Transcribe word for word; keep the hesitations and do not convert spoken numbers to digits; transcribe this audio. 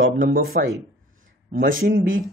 Job number five, machine B.